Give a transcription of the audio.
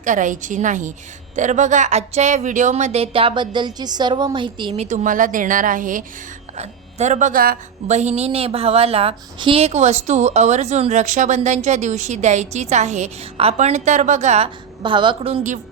करायची नाही. तर बघा, आजच्या या व्हिडिओमध्ये त्याबद्दलची सर्व माहिती मी तुम्हाला देणार आहे. तर बघा, बहिणीने भावाला ही एक वस्तू आवर्जून रक्षाबंधनच्या दिवशी द्यायचीच आहे. आपण तर बघा भावाकडून गिफ्ट.